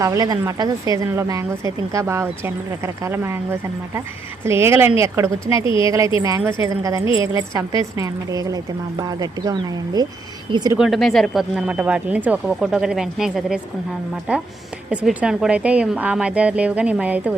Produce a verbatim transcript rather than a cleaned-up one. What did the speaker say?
అవ్వలేదన్నమాట. So సీజన్లో mangoes అయితే ఇంకా బాగా వచ్చాయి అనమాట, రకరకాల మ్యాంగోస్ అనమాట. అసలు ఈగలండి, ఎక్కడ కూర్చుని అయితే ఈగలు అయితే, మ్యాంగో సీజన్ కదండి, ఈగలు అయితే చంపేస్తున్నాయి అనమాట. ఈగలు అయితే మాకు బాగా గట్టిగా ఉన్నాయండి. ఇసురుకుంటమే సరిపోతుంది అనమాట. వాటి నుంచి ఒక ఒక్కొక్కటి ఒకటి వెంటనే చదిరేసుకుంటున్నాను అనమాట. స్వీట్స్ అని కూడా అయితే ఆ మధ్య లేవు కానీ ఈ మధ్య అయితే.